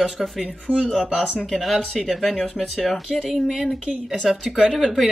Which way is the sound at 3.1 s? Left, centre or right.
Centre.